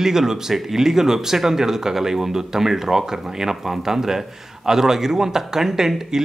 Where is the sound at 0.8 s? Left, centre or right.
Centre.